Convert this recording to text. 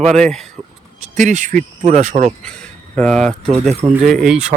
এবারে 30 ফিট পুরা সড়ক। তো দেখুন যে এই।